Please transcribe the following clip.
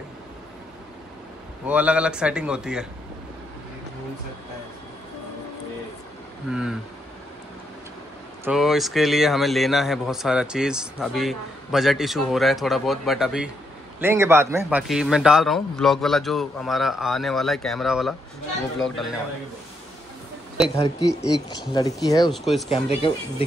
वो अलग अलग सेटिंग होती है। घूम सकता है। तो इसके लिए हमें लेना है बहुत सारा चीज़। अभी बजट इशू हो रहा है थोड़ा बहुत, बट अभी लेंगे बाद में। बाकी मैं डाल रहा हूँ व्लॉग वाला, जो हमारा आने वाला है कैमरा वाला, वो व्लॉग डालने वाला है। घर की एक लड़की है, उसको इस कैमरे के।